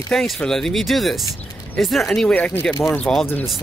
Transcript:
Thanks for letting me do this. Is there any way I can get more involved in this?